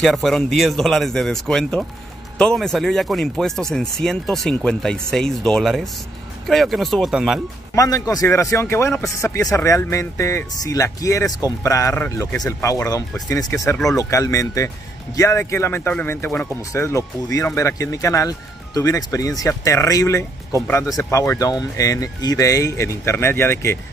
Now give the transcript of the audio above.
Fueron $10 de descuento. Todo me salió ya con impuestos en $156. Creo que no estuvo tan mal. Tomando en consideración que, bueno, pues esa pieza realmente, si la quieres comprar, lo que es el Powerdome, pues tienes que hacerlo localmente, ya de que lamentablemente, bueno, como ustedes lo pudieron ver aquí en mi canal, tuve una experiencia terrible comprando ese Power Dome en eBay, en internet, ya de que